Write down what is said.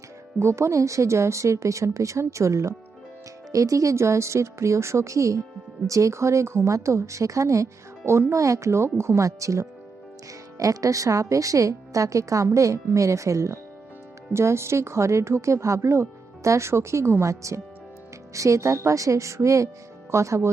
গোপনে সে জয়শ্রীর পেছন পেছন চলল। এদিকে জয়শ্রীর প্রিয় সখী যে ঘরে ঘুমাতো সেখানে অন্য এক লোক ঘুমাচ্ছিল। একটা সাপ এসে তাকে কামড়ে মেরে ফেলল। জয়শ্রী ঘরে ঢুকে ভাবল তার সখী ঘুমাচ্ছে। সে তার পাশে শুয়ে কথা।